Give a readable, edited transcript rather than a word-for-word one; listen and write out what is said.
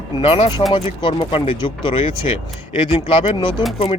নানা সামাজিক কর্মকাণ্ডে যুক্ত রয়েছে। এদিন ক্লাবের নতুন কমিটি।